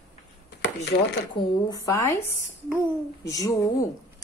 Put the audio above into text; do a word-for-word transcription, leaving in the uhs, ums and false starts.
J com U faz? Bu. Ju.